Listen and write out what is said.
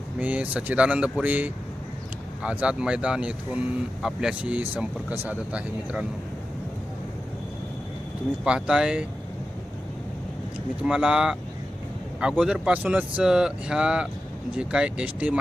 मी सच्चिदानंदपुरी आझाद मैदान येथून आपल्याशी संपर्क साधत आहे. मित्रांनो, तुम्ही पाहताय, मी तुम्हाला अगोदरपासूनच ह्या जे काय ST.